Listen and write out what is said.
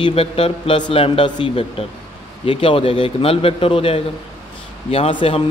Vector plus lambda C vector, ये क्या हो जाएगा, एक नल वेक्टर हो जाएगा। यहाँ से हमने।